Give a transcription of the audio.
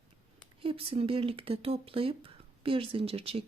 Hepsini birlikte toplayıp bir zincir çekiyorum.